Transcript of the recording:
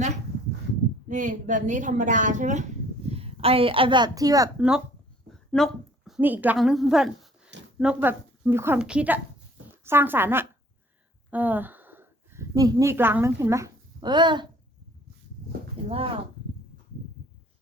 นะ นี่แบบนี้ธรรมดาใช่ไหม ไอแบบที่แบบนก นกนี่อีกรังนึงเพื่อน นกแบบมีความคิดอะ สร้างสรรค์อะ เออ นี่อีกรังนึงเห็นไหมเออ เห็นว่า